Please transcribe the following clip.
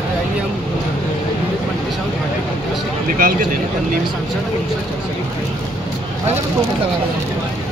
आइए हम यूनिट मंत्री साहब भाजपा प्रत्याशी निकाल के देना सांसद उनसे चर्चा करें। 2 मिनट लगा रहा हूँ।